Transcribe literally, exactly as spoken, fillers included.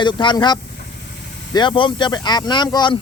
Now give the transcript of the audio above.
ทุกท่านครับ เดี๋ยวผมจะไปอาบน้ำก่อน